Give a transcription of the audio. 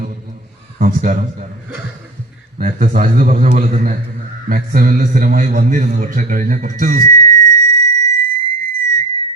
നമസ്കാരം. നേരത്തെ സാജിദ് പറഞ്ഞ പോലെ തന്നെ മാക്സിമലിൽ സ്ഥിരമായി വന്നിരുന്നു. പക്ഷെ കഴിഞ്ഞ കുറച്ച് ദിവസം.